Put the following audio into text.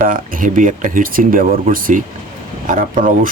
Heavy একটা heat sink ব্যবহার করছি। আর আপনারা অবশ্যই।